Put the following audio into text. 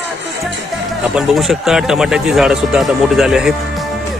आपण बघू शकता, टमाट्याची झाडं सुद्धा आता मोठी झाली आहेत.